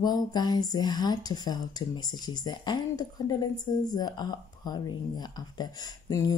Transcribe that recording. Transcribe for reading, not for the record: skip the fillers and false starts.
Well, guys, heartfelt messages and condolences are pouring after the news.